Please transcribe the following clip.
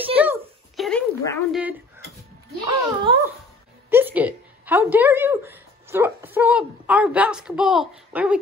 Still getting grounded. Yay. Aww. Biscuit, how dare you throw our basketball where we